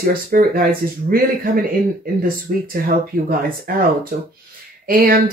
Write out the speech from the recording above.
Your spirit guides is really coming in this week to help you guys out. And